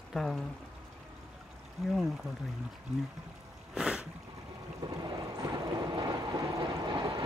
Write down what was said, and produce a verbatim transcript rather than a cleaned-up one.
た。よん羽ほどいますね。